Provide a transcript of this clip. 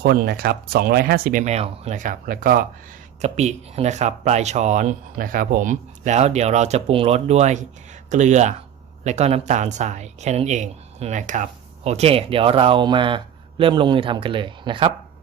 ข้นนะครับ 250 ml นะครับ แล้วก็ กะปินะครับปลายช้อนนะครับผม แล้วเดี๋ยวเราจะปรุงรสด้วยเกลือและก็น้ำตาลทรายแค่นั้นเองนะครับ โอเค เดี๋ยวเรามาเริ่มลงมือทำกันเลยนะครับ